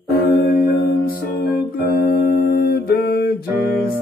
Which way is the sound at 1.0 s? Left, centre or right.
Left.